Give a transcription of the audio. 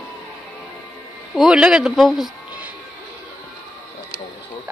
Ooh, look at the bubbles.